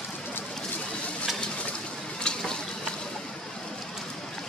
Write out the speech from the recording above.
(no speech)